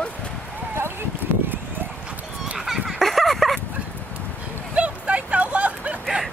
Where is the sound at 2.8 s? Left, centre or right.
Centre.